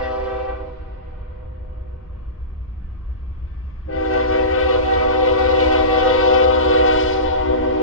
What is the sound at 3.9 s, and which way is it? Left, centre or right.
Train, left.